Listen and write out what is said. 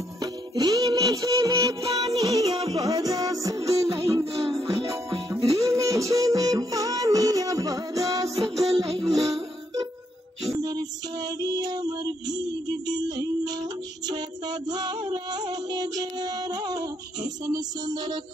रिमी झिमी पानी बरस दिलैना, रिमी झिमी पानी बरस दिलैना, सुंदर साड़ी अमर भीग दिलैना, छता धरा है देरा ऐसन सुंदर।